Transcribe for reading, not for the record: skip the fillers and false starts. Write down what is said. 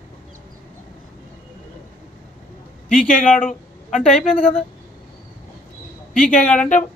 పీకే గాడు అంటే అయిపోయింది కదా. పీకే గాడు అంటే.